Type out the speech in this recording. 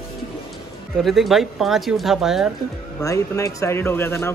तो ऋतिक भाई 5 ही उठा पाया यार तू। भाई इतना एक्साइटेड हो गया था ना।